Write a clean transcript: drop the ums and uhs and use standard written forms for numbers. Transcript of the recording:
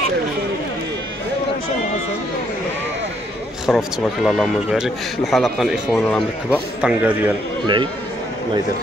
خروف تبارك الله اللهم بارك. الحلقة الاخوان راه مركبة طنقه ديال العيد، الله يدير.